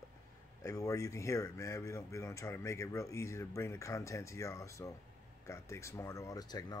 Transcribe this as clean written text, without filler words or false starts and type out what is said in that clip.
Everywhere you can hear it, man. We're gonna try to make it real easy to bring the content to y'all. So, gotta think smarter, all this technology.